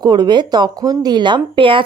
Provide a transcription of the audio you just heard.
করবে তখন দিলাম পেঁয়াজ।